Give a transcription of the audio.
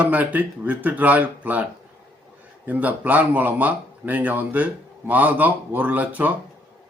Automatic withdrawal plan. இந்த plan மூலமாக நீங்கள் வந்து மாதம் 1 லட்சம்.